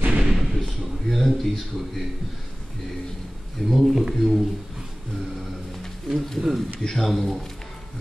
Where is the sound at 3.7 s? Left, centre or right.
Centre.